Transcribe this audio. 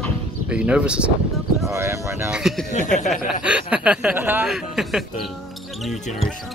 Are you nervous or something? Oh, I am right now. The new generation.